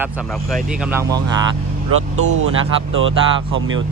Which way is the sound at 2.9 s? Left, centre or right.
Right.